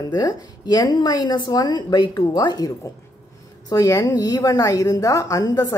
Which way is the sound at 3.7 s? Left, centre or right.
Left.